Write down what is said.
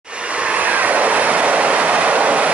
(no speech)